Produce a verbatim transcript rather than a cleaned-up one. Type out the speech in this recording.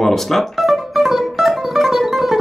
Alles glatt.